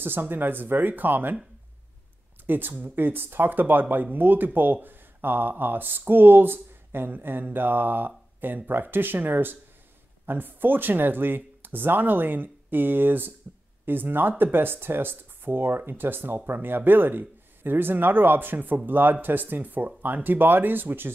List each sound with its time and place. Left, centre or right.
0.0 s speech: right
2.4 s speech: right